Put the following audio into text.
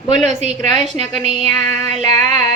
બોલો શ્રી કૃષ્ણ કનૈયા.